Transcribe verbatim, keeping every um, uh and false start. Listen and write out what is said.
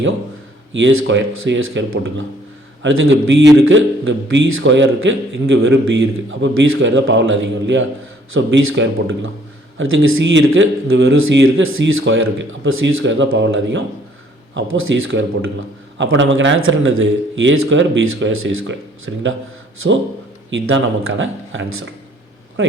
A square. So A square போட்டுக்கலாம். அடுத்து இங்கே பி இருக்குது, இங்கே பி ஸ்கொயர் இருக்குது, இங்கே வெறும் பி இருக்குது. அப்போ பி ஸ்கொயர் தான் பவரில் அதிகம் இல்லையா? So B square போட்டுக்கலாம். அடுத்து இங்கே சி இருக்குது, இங்கே வெறும் சி இருக்குது, சி ஸ்கொயர் இருக்குது. அப்போ சி ஸ்கொயர் தான் பவரில் அதிகம். அப்போது சி ஸ்கொயர் போட்டுக்கலாம். அப்போ நமக்கு ஆன்சர் என்னது? A square, B square, C square. சரிங்களா? ஸோ இதுதான் நமக்கான ஆன்சர்.